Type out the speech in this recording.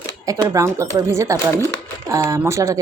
একেবারে brown colour করে ভেজে তারপর আমি মশলাটাকে।